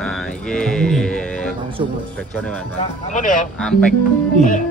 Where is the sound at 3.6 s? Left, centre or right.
Centre.